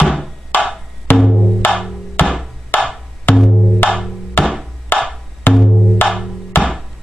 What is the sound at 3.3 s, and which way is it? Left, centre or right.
Music, centre.